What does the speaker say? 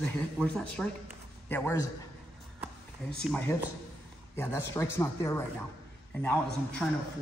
The hip, where's that strike? Yeah, where is it? Okay, see my hips? Yeah, that strike's not there right now. And now as I'm trying to